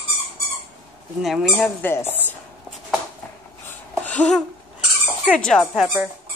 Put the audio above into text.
And then we have this. Good job, Pepper.